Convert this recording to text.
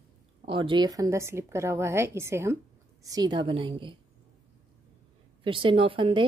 और जो ये फंदा स्लिप करा हुआ है इसे हम सीधा बनाएंगे। फिर से 9 फंदे।